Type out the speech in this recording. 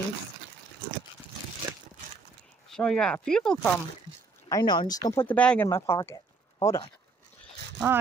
So yeah, people come. I know, I'm just going to put the bag in my pocket. Hold on.